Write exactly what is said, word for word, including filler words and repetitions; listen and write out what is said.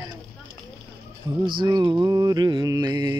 हुजूर में।